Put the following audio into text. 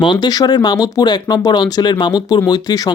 মন্তেশ্বরের মামুদপুর ১ নম্বর অঞ্চলের মামুদপুর মৈত্রী।